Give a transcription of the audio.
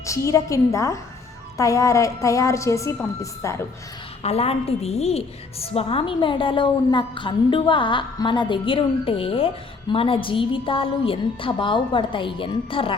చీర కింద తయారు చేసి పంపిస్తారు. అలాంటిది స్వామి మెడలో ఉన్న కండువ మన దగ్గర ఉంటే మన జీవితాలు ఎంత బాగుపడతాయి, ఎంత.